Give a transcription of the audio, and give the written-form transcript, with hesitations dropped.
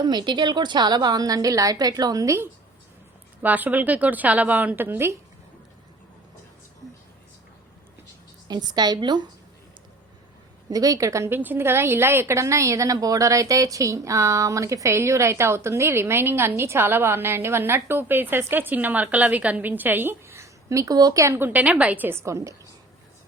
Material కూడా చాలా బాగుందండి, లైట్ వెయిట్లో ఉంది. వాషబుల్కి కూడా చాలా బాగుంటుంది. And sky blue, ఇదిగో ఇక్కడ కనిపించింది కదా. ఇలా ఎక్కడన్నా ఏదైనా బోర్డర్ అయితే మనకి ఫెయిల్యూర్ అయితే అవుతుంది. రిమైనింగ్ అన్నీ చాలా బాగున్నాయండి. 1 are 2 పీసెస్కే చిన్న మరకలు అవి కనిపించాయి. మీకు ఓకే అనుకుంటేనే బై చేసుకోండి.